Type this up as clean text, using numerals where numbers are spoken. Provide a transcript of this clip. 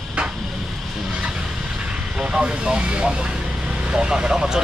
无够你讲，大角的拢嘛做。